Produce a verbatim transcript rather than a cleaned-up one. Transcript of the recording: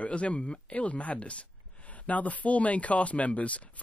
It was, it was madness. Now, the four main cast members.